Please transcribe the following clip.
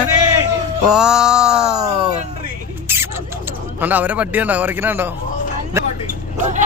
അവരെ പട്ടിയുണ്ടോ? കുറയ്ക്കണുണ്ടോ?